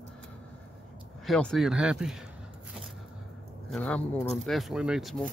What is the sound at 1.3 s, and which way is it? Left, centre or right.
Speech, centre.